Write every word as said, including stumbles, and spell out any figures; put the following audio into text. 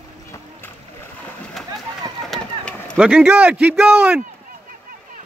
Looking good. Keep going.